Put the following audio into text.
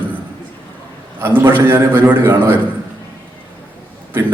അന്ന് പക്ഷേ ഞാൻ ഈ പരിപാടി കാണുമായിരുന്നു. പിന്നെ.